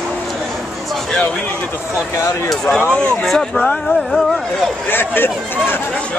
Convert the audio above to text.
Yeah, we need to get the fuck out of here, bro. What's up, Brian? Hey, all right.